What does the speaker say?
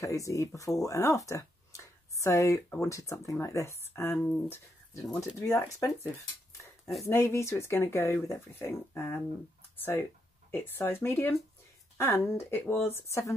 Cozee before and after. So I wanted something like this, and I didn't want it to be that expensive. And it's navy, so it's going to go with everything. So it's size medium, and it was